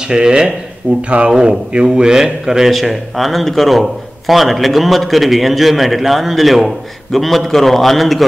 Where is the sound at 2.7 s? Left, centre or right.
Centre.